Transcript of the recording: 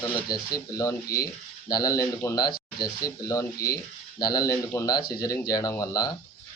వచ్చేసి పిల్లోనికి నెలలు నిండకుండా సిజరింగ్ చేయడం వల్ల.